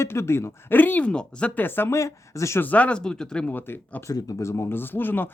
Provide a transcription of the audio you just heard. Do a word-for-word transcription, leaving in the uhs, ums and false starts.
Людину рівно за те саме, за що зараз будуть отримувати абсолютно безумовно заслужено.